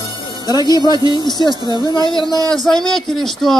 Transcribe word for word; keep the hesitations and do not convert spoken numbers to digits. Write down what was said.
Дорогие братья и сестры, вы, наверное, заметили, что